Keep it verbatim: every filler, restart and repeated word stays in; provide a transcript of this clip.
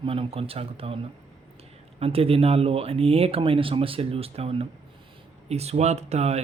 మనం కొనసాగుతూ ఉన్నాం. అంత్య దినాల్లో అనేకమైన సమస్యలు చూస్తూ ఉన్నాం. ఈ సువార్త.